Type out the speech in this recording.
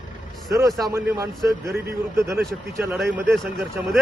सर्वसामान्य माणसं गरिबी विरुद्ध धनशक्तीच्या लढाईमध्ये, संघर्षामध्ये.